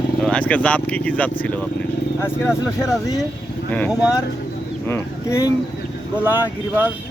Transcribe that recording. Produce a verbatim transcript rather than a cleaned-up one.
আজকে জাত কি কি জাত ছিল আপনার? আজকে আসলে সেরাজি, হ্যাঁ। হোমার, হুম। কিং, গোলা, গিরিবাজ।